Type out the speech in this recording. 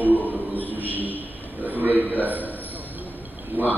Of the Constitution, the following persons. 1.